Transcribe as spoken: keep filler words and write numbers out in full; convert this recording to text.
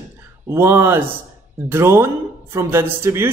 was drawn from the distribution.